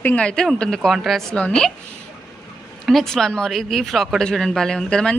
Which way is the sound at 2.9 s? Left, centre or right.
Centre.